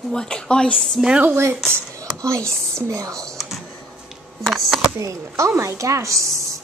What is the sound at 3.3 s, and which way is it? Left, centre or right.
Computer keyboard, centre.